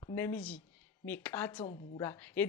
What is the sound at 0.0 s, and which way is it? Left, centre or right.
A woman's voice, centre.